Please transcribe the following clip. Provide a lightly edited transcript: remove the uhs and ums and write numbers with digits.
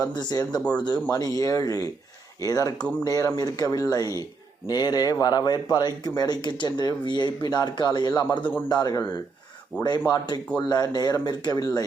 வந்து சேர்ந்தபொழுது மணி 7. எதற்கும் நேரம் இருக்கவில்லை. நேரே வரவேற்பறைக்கு மேடைக்குச் சென்று VIP நாற்காலியில் அமர்ந்து கொண்டார்கள். உடை மாற்றிக்கொள்ள நேரம் இருக்கவில்லை.